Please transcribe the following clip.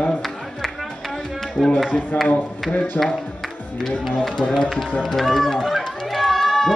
Ulazi kao treća, jedna od koračica koja ima.